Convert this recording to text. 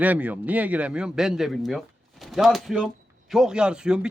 Giremiyorum. Niye giremiyorum? Ben de bilmiyorum. Yarsıyorum. Çok yarsıyorum. Bir